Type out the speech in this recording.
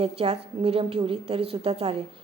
गॅसची आच मिडियम ठेवली तरीसुद्धा चालेल.